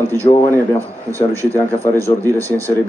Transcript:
Tanti giovani, siamo riusciti anche a far esordire sia in Serie B.